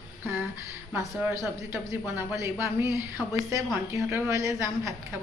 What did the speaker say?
মাছৰ চব্জি তব্জি বনাব লাগিব। আমি অৱশ্যে ভণ্টিহঁতৰ ঘৰলৈ যাম ভাত খাব।